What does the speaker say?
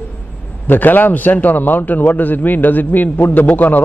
The kalam sent on a mountain, what does it mean? Does it mean put the book on a